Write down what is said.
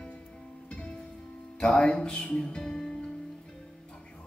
Tańcz mnie.